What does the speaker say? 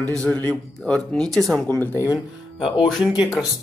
और नीचे से हमको मिलते हैं। इवन ओशन के क्रस्ट।